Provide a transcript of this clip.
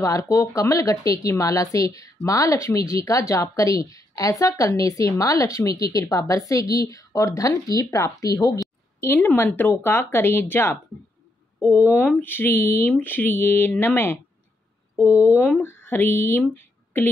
मंगलवार को कमल गट्टे की माला से माँ लक्ष्मी जी का जाप करें। ऐसा करने से माँ लक्ष्मी की कृपा बरसेगी और धन की प्राप्ति होगी। इन मंत्रों का करें जाप। ओम श्रीम श्रिये नमः, ओम ह्रीम।